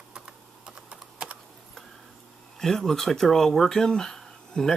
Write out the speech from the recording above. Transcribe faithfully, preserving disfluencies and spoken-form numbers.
Yeah, looks like they're all working. Next.